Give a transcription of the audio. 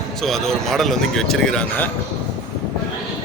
So அது ஒரு model வந்து இங்கே வச்சுருக்கிறாங்க.